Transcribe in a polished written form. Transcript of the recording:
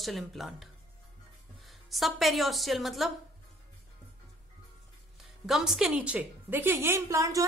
Implant. सब periosteal मतलब gums के नीचे। देखिए ये इम्प्लांट जो है।